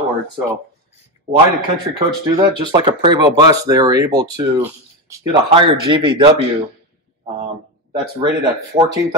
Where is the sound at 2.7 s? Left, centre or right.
Centre.